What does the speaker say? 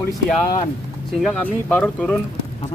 Kepolisian, sehingga kami baru turun.